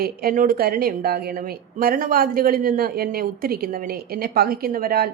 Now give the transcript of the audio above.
എന്നോട് കരുണയുണ്ടാകണമേ. മരണവാതിലുകളിൽ നിന്ന് എന്നെ ഉദ്ധരിക്കുന്നവനെ, എന്നെ പകയ്ക്കുന്നവരാൽ